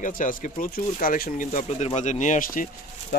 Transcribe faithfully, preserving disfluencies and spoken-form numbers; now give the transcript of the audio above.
আছে, আজকে প্রচুর কালেকশন কিন্তু আপনাদের মাঝে নিয়ে আসছি।